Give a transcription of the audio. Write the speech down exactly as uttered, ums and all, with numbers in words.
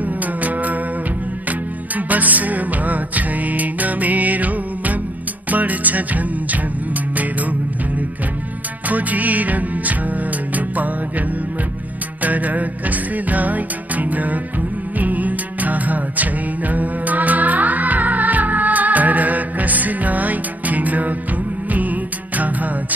बसमा छैन मेरो मन, बढ्छ झन्झन मेरो धड्कन, खोजिरहन्छ यो पागल मन, तर कसलाई किन कुन्नी थाहा छैन, तर कसलाई किन कुन्नी थाहा।